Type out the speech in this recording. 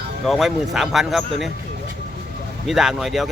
ลองไว้13,000ครับตัวนี้ มีด่างหน่อยเดียว